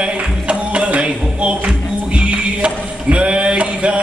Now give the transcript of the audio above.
Ua lei hoʻokuʻu ʻia mai ka.